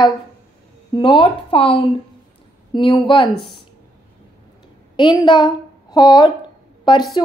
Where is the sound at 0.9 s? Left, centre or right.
Centre.